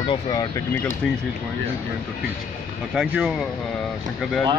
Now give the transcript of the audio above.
Lot of technical things he's going to teach. Thank you, Shankar Dayal.